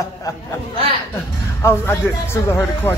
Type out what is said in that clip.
I did. As soon as I heard the crunch.